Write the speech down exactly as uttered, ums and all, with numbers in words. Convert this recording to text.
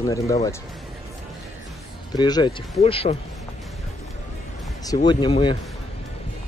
Арендовать. Приезжайте в Польшу. Сегодня мы